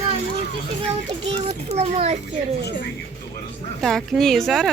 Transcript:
Ну, ты себе вот такие вот фломастеры. Так, ні, зараз.